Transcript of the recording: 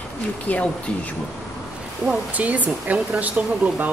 E o que é autismo? O autismo é um transtorno global.